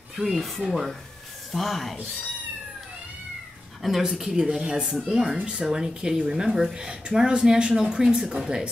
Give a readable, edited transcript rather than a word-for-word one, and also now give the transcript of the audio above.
3, 4, 5. And there's a kitty that has some orange, so any kitty, remember, tomorrow's National Creamsicle Day.